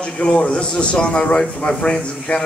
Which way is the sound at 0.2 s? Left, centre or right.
Left.